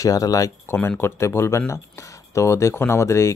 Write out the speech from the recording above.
Share, like, comment করতে ভুলবেন না। তো দেখুন আমাদের এই